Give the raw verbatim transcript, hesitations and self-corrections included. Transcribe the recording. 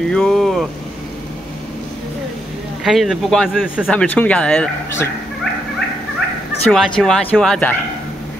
呦，看样子不光是是上面冲下来的，是青蛙，青蛙，青蛙仔。